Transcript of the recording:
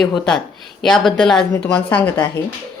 होतात याबद्दल आज मी तुम्हाला सांगत आहे.